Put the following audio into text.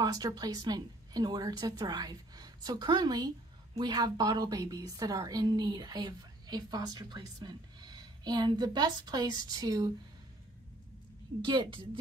Foster placement in order to thrive. So currently we have bottle babies that are in need of a foster placement. And the best place to get